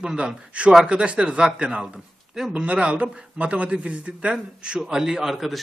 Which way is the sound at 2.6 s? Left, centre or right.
Centre.